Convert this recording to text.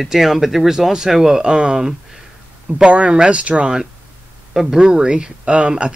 It down, but there was also a bar and restaurant, a brewery. I